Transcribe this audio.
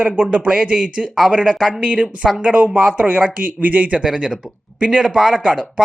കൊണ്ട് പ്ലേ ചെയ്യിച്ച് അവരുടെ കണ്ണീരും സങ്കടവും മാത്രം ഇറക്കി വിജയിച്ച തെരഞ്ഞെടുപ്പ്. പിന്നീട് പാലക്കാട്.